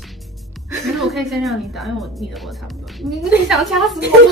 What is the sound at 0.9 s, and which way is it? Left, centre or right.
A woman's voice, centre.